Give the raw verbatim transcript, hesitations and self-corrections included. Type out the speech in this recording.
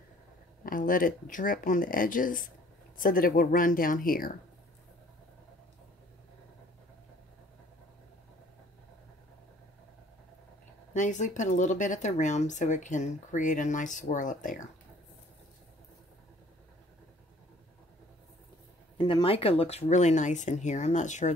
I let it drip on the edges so that it will run down here. And I usually put a little bit at the rim so it can create a nice swirl up there. And the mica looks really nice in here. I'm not sure.